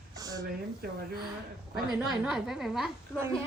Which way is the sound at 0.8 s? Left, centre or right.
Right.